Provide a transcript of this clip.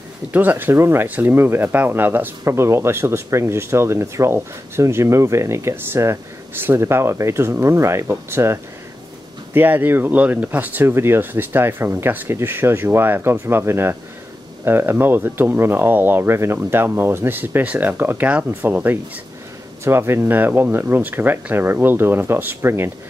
It does actually run right till you move it about now. That's probably what this other spring's just holding the throttle. As soon as you move it and it gets slid about a bit, it doesn't run right. But the idea of uploading the past two videos for this diaphragm and gasket just shows you why I've gone from having a mower that don't run at all, or revving up and down mowers, and this is basically, I've got a garden full of these, to having one that runs correctly, or it will do, and I've got a spring in.